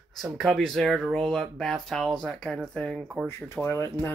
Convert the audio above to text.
Some cubbies there to roll up bath towels, that kind of thing. Of course, your toilet. And then